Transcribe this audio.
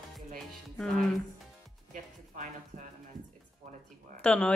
Population size, get to final tournaments, it's quality work. Don't know.